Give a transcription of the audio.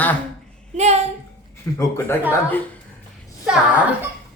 หนึ่ง โอ้กดดันกดดัน สาม